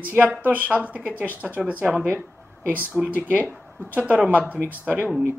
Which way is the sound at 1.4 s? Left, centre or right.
Centre.